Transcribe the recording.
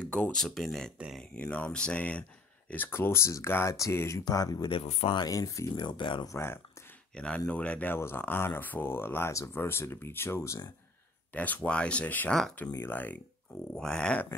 Goats up in that thing, you know what I'm saying? As close as God tier as you probably would ever find in female battle rap. And I know that that was an honor for Eliza Versa to be chosen. That's why it's a shock to me. Like, what happened?